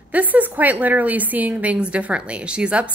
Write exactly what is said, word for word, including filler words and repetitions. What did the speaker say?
This is quite literally seeing things differently. She's